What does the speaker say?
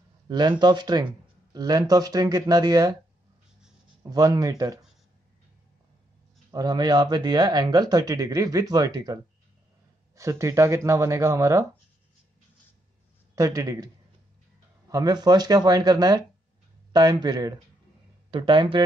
Length of string, length of string कितना दिया है? 1 मीटर, और हमें यहाँ पे दिया है angle 30 degree with vertical. So theta कितना बनेगा हमारा? 30 डिग्री। हमें फर्स्ट क्या फाइंड करना है? Time period. तो टाइम पीरियड।